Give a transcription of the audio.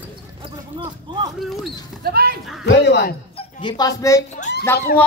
21. Gipas break. Nakuha.